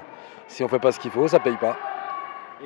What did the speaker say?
Si on fait pas ce qu'il faut, ça paye pas.